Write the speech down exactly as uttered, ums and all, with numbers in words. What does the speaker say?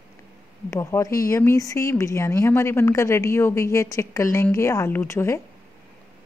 बहुत ही यमी सी बिरयानी हमारी बनकर रेडी हो गई है। चेक कर लेंगे आलू जो है।